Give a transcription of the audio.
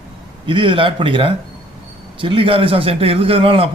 இது இதில் ஆட் பண்ணிக்கிறேன். Chilli garlic sauce என்கிட்ட இருக்கிறதுனால நான்.